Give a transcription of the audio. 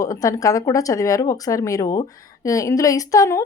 తన కథ కూడా చదివారు. ఒకసారి మీరు ఇందులో ఇస్తాను.